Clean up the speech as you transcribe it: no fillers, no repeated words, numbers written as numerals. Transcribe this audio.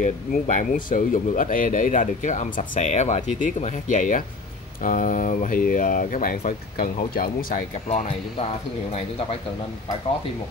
Bạn muốn sử dụng được SE để ra được cái âm sạch sẽ và chi tiết mà hát dày á, thì các bạn phải cần hỗ trợ. Muốn xài cặp loa này, chúng ta thương hiệu này chúng ta phải cần nên phải có thêm một.